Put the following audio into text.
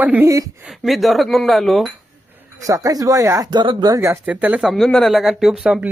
पण मी दररोज म्हणून राहिलो सकाळीच बा, या दररोज ब्रश घासते, त्याला समजून नाही राहिला का ट्यूब संपली.